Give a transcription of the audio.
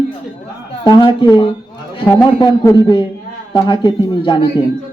তাহাকে সমর্পণ করিবে তাহাকে তিনি জানিতেন।